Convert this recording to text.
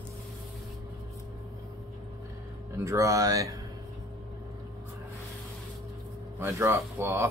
And dry my drop cloth.